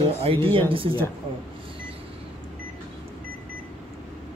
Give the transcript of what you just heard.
ID and this is the.